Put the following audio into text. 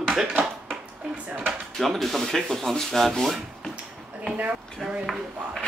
Pick? I think so. Dude, I'm going to do a couple kickflips on this bad boy. Okay, now we're going to do the bottom.